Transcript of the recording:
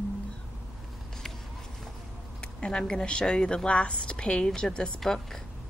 And I'm going to show you the last page of this book.